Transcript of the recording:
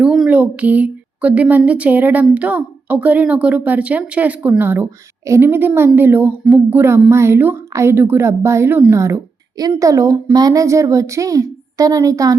రూమ్లోకి కొద్దిమంది చేరడంతో ఒకరినొకరు పరిచయం చేసుకున్నారు. 8 మందిలో ముగ్గురు అమ్మాయిలు, ఐదుగురు అబ్బాయిలు ఉన్నారు. ఇంతలో మేనేజర్ వచ్చి తనని తాను.